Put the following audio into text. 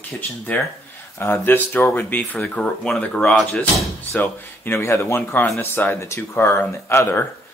Kitchen there. This door would be for one of the garages. So, you know, we had the one car on this side and the two car on the other.